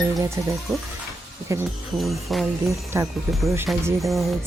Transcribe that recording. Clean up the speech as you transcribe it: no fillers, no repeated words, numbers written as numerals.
হয়ে গেছে দেখো, এখানে ফুল ফল দিয়ে ঠাকুরকে পুরো সাজিয়ে দেওয়া হয়েছে।